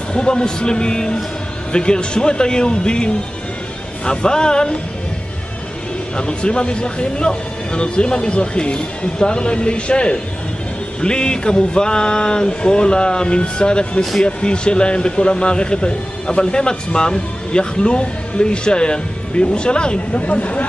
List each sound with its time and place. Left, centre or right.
0.1 s speech: left
6.1 s speech: left
20.2 s speech: left